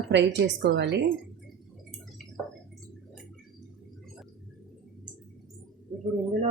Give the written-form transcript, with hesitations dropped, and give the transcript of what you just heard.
Fry చేసుకోవాలి. ఇప్పుడు ఇందులో.